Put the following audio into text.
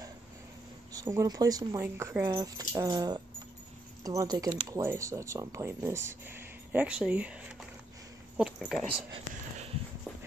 So I'm gonna play some Minecraft. Devontae can play, so that's why I'm playing this. It actually, hold on, guys.